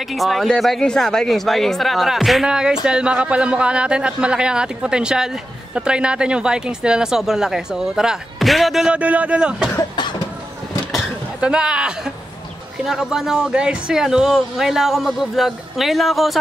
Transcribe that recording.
Vikings, Oh, hindi, Vikings na, Vikings, Vikings. Tara, tara. So yun na nga guys, dahil makapal ang mukha natin at malaki ang ating potensyal, tatry natin yung Vikings nila na sobrang laki. So tara. Dulo, dulo, dulo, dulo. Ito na! Kinakabahan ako guys kasi ano, ngayon lang ako mag-vlog. Ngayon lang ako sa